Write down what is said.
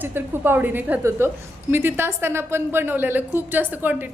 तर खूप आवडीने खात होतो. मी तिथं असताना पण बनवलेलं खूप जास्त क्वांटिटी.